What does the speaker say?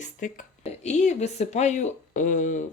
Листик. І висипаю.